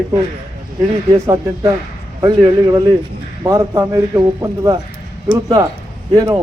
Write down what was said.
ಇಡೀ ದೇಶಾದ್ಯಂತ ಹಳ್ಳಿ ಹಳ್ಳಿಗಳಲ್ಲಿ ಭಾರತ ಅಮೆರಿಕ ಒಪ್ಪಂದದ ವಿರುದ್ಧ ಏನು.